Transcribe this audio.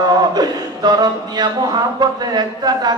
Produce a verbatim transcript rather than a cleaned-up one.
দরদ নিয়া মোহাব্বতে একটা ডাক।